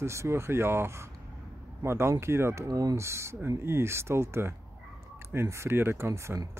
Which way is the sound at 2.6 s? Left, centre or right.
Right.